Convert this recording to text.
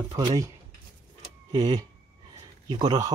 Pulley here, you've got a